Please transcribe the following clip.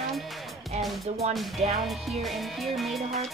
And the one down here and here made a heart.